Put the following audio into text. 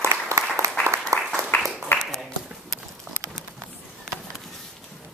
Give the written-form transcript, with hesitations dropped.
Okay.